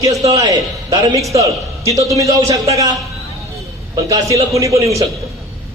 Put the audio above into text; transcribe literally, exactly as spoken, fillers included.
स्थळ आहे, धार्मिक स्थळ, तिथं तुम्ही जाऊ शकता का? पण काशीला कुणी पण येऊ शकतो.